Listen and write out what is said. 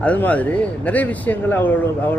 அது மாதிரி நிறைய விஷயங்கள் அவரோட.